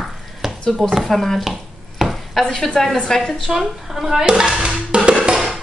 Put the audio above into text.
so große Pfanne hat. Also ich würde sagen, das reicht jetzt schon an Reis.